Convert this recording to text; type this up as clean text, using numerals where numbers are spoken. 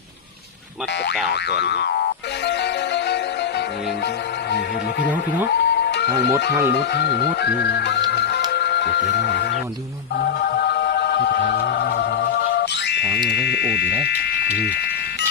มัดกระตาก่อนฮะ เองนี่เห็นไหมพี่น้อง พี่น้อง ฮังมด ฮังมด ฮังมด นี่ เดี๋ยวนอน นอนอยู่ นอนอยู่ เอาไปทาง ทางเลย โอนได้ นี่